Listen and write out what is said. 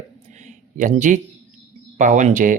NG Pavanje.